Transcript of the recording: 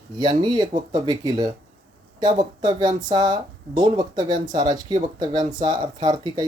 यांनी एक वक्तव्य केलं. त्या वक्तव्यांचा, दोन वक्तव्यांचा, राजकीय वक्तव्यांचा अर्थार्थी काही.